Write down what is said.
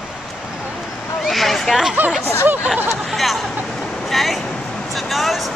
Oh my God. Yeah. Okay? So those.